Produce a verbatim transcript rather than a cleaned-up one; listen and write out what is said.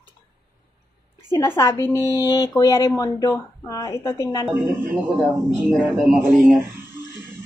Sinasabi ni Kuya Raimundo. Ah, ito tingnan. Tingnan ko daw, bising na mga kalingap.